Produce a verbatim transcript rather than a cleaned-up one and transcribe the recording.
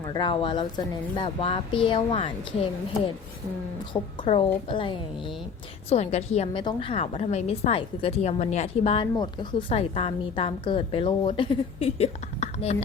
เราอะเราจะเน้นแบบว่าเปรี้ยวหวานเค็มเผ็ดอืมครบครบอะไรอย่างนี้ ส่วนกระเทียมไม่ต้องถามว่าทำไมไม่ใส่คือกระเทียมวันเนี้ยที่บ้านหมดก็คือใส่ตามมีตามเกิดไปโลด เน้น